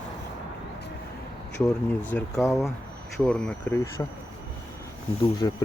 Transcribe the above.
Чорні дзеркала, чорна криша. Дуже.